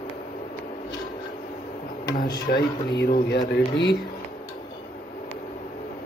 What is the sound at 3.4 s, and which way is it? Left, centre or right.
Speech, centre.